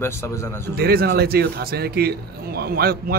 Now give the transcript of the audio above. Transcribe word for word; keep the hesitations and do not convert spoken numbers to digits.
Best सबैजना जो। धेरैजनालाई चाहिँ यो थाहा छैन कि उहाँ उहाँ।